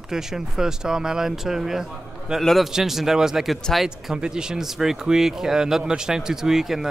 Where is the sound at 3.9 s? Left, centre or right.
Centre.